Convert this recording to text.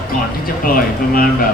ก่อนที่จะปล่อยประมาณแบบ